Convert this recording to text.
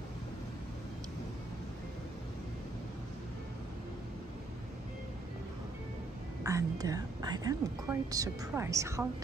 And I am quite surprised how